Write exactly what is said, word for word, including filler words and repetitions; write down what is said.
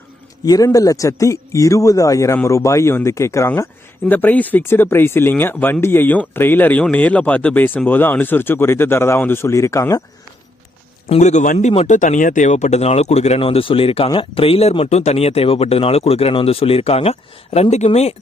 இரண்டு லட்சத்தி இருபதாயிரம் ரூபாய் வந்து கேட்குறாங்க. இந்த price fixed price இல்லைங்க. வண்டியையும் ட்ரெய்லரையும் நேரில் பார்த்து பேசும்போது அனுசரித்து குறைத்து தரதா வந்து சொல்லியிருக்காங்க. உங்களுக்கு வண்டி மட்டும் தனியாக தேவைப்பட்டதுனால கொடுக்குறேன்னு வந்து சொல்லியிருக்காங்க. ட்ரெய்லர் மட்டும் தனியாக தேவைப்பட்டதுனால கொடுக்குறேன்னு வந்து சொல்லியிருக்காங்க. ரெண்டுக்குமே.